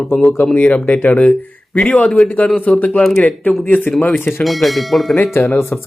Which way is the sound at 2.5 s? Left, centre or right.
Left.